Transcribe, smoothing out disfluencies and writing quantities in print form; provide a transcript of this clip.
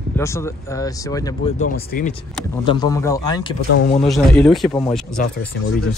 Леша сегодня будет дома стримить. Он там помогал Аньке, потом ему нужно Илюхе помочь. Завтра с ним увидимся.